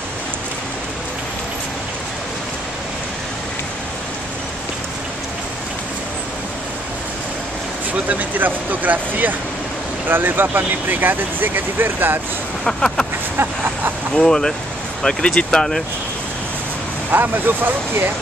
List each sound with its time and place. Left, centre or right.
8.1 s speech: right
12.6 s speech: centre
14.1 s speech: centre
17.1 s speech: right